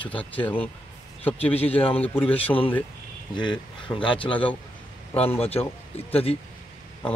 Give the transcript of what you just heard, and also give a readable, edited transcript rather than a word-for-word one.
থাকছে এবং সবচেয়ে বেশি যে আমাদের পরিবেশ সম্বন্ধে যে গাছ লাগাও প্রাণ বাঁচাও ইত্যাদি।